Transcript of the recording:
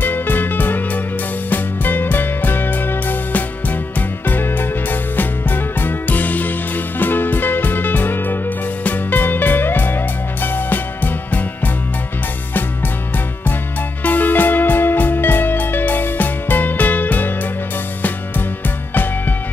(no speech)